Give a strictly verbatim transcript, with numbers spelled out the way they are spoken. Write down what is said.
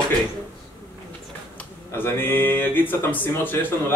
אוקיי, אז אני אגיד קצת המשימות שיש לנו.